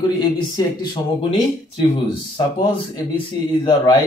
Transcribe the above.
করি এবিসি একটি সমকোণী ত্রিভুজ। Suppose ABC is a right.